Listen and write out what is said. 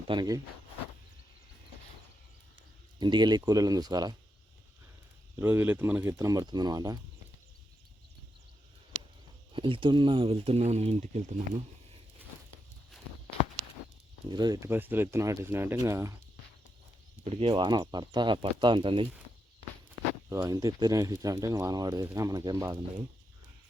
మొత్తానికి ఇంటికి వెళ్ళి కూలీలను చూసుకోవాలా. ఈరోజు వీలైతే మనకి విత్తనం పడుతుంది అనమాట. వెళ్తున్నాను, ఇంటికి వెళ్తున్నాను. ఈరోజు ఎట్టి పరిస్థితులు విత్తనం ఆటేసిన అంటే ఇంకా ఇప్పటికే వాన పడతా పడతా ఉంటుంది. సో ఇంత ఎత్తున వేసి అంటే ఇంకా వాన పడేసినా మనకేం బాధ ఉండదు.